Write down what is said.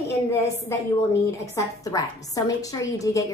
In this that you will need except thread. So make sure you do get your